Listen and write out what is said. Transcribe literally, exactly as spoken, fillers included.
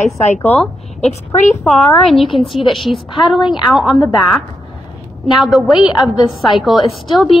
Bicycle. It's pretty far, and you can see that she's pedaling out on the back. Now the weight of this cycle is still being